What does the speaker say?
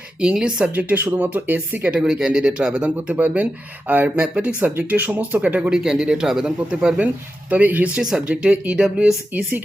English সাবজেক্টে শুধুমাত্র SC category ক্যান্ডিডেটরা আবেদন করতে পারবেন। আর ম্যাথমেটিক্স সাবজেক্টে সমস্ত ক্যাটাগরি ক্যান্ডিডেটরা আবেদন করতে পারবেন। তবে হিস্ট্রি সাবজেক্টে ইডাব্লিউএস, ইসি।